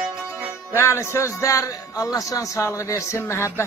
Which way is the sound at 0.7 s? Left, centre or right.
Left.